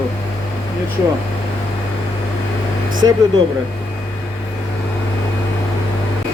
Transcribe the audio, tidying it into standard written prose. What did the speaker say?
Нічого. Все буде добре.